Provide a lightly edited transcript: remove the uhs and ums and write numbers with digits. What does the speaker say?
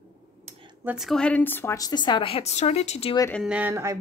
Let's go ahead and swatch this out. I had started to do it and then I